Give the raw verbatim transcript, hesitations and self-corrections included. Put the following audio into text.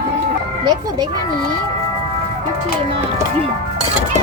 เล็กสุดได้แค่นี้ ทุกทีมอ่ะ